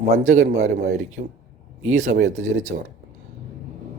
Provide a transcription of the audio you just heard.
വഞ്ചകന്മാരുമായിരിക്കും ഈ സമയത്ത് ജനിച്ചവർ.